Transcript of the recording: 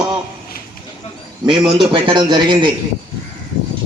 మీ ముందు పెట్టడం జరిగింది.